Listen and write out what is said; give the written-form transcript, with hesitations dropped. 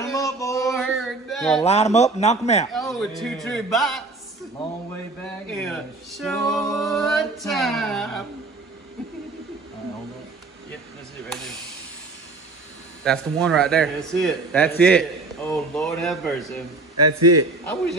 Them up, boys. Gonna line them up and knock them out. Oh, with 2-3 bites. Long way back in a short time. All right, hold up. Yep, that's it right there. That's the one right there. That's it. That's it. Oh, Lord have mercy. That's it. I wish.